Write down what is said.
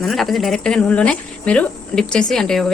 లేకపోతే డైరెక్ట్గా నూనెలోనే మీరు డిప్ చేసి అంటే.